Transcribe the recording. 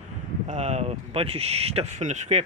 A bunch of stuff from the scrap.